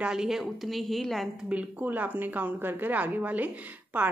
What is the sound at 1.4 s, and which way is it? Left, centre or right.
A woman's voice, centre.